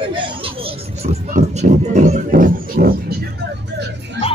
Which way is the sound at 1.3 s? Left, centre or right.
Right.